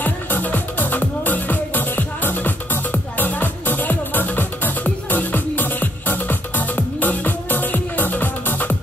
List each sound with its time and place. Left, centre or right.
0.0 s music: left